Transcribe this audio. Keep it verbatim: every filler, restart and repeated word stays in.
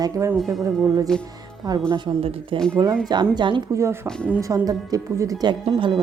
একেবারে মুখের পরে বললো যে পারবো না সন্ধ্যা দিতে। আমি বললাম যে আমি জানি পুজো সন্ধ্যা দিতে, পুজো দিতে একদম ভালো।